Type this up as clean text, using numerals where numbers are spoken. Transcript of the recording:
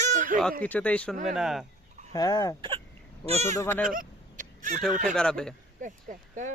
ও কিছুতেই শুনবে না। হ্যাঁ, ও শুধু মানে উঠে উঠে বেড়াবে।